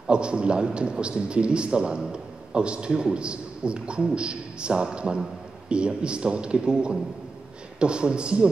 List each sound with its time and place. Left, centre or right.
0.0 s a man's voice: centre